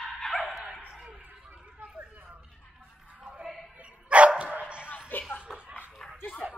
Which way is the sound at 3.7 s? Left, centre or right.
Right.